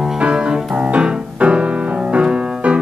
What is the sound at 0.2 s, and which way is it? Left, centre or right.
Music, right.